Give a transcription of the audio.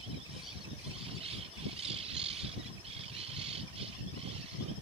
(no speech)